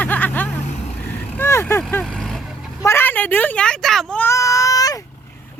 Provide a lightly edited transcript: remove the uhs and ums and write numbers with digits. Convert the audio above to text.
บ่ทันได้ดึงหยังจ้ะโอ้ย